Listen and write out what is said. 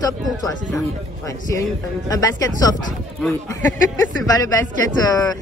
Top pour toi, c'est ça? Oui. Ouais, c'est un basket soft. Oui. C'est pas le basket.